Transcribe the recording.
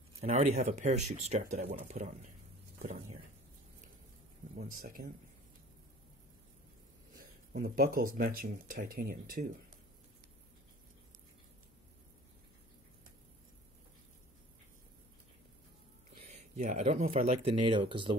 And I already have a parachute strap that I want to put on here. 1 second. And the buckle's matching titanium too. Yeah, I don't know if I like the NATO because the